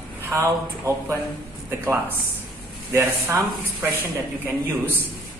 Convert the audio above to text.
How to open the class. There are some expression that you can use.